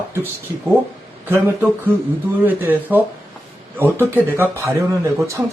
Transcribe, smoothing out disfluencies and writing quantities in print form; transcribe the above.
납득시키고 그러면 또 그 의도에 대해서 어떻게 내가 발현을 내고.